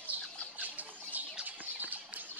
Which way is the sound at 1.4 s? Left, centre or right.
Right.